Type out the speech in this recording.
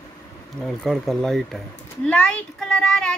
हल्का हल्का लाइट है, लाइट कलर आ रहा है।